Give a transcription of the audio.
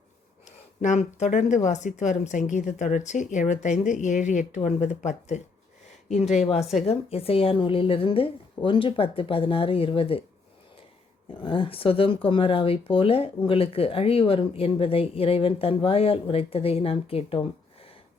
நாம் தொடர்ந்து வாசித்து வரும் சங்கீத தொடர்ச்சி 75, 7, 8, 9, 10. இன்றைய வாசகம் எசாயா நூலிலிருந்து 1, 10, 16, 20. சொதோம் கொமோராவைப் போல உங்களுக்கு அழிவு வரும் என்பதை இறைவன் தன் வாயால் உரைத்ததை நாம் கேட்டோம்.